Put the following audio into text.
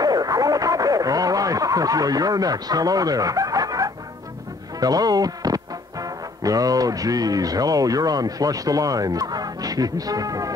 I'm in the kudzu. All right, you're next. Hello there. Hello? Oh, geez. Hello, you're on Flush the Lines. Jeez.